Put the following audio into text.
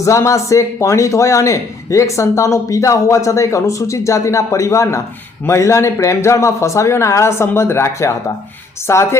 ખુઝામા શેખ પરિણીત હોય અને એક સંતાનનો પિતા હોવા છતાં એક અનુસૂચિત જાતિના પરિવારના મહિલાને પ્રેમજાળમાં ફસાવ્યો અને આડા સંબંધ રાખ્યા હતા. સાથે.